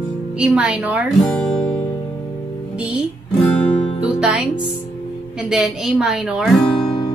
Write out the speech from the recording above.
E minor, D, 2 times, and then A minor,